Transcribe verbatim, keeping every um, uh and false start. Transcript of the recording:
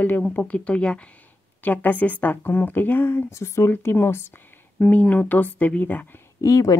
Un poquito ya, ya casi está como que ya en sus últimos minutos de vida. Y bueno.